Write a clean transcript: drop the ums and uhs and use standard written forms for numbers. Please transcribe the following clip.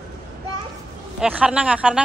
ए खारनाङा खारनाङा।